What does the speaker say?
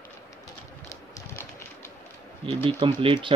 ये भी कंप्लीट।